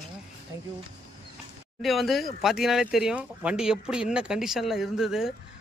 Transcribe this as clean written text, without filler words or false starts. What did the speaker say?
Thank you. வண்டி வந்து பார்த்தீங்கன்னாலே தெரியும் வண்டி எப்படி என்ன கண்டிஷனில் இருந்தது.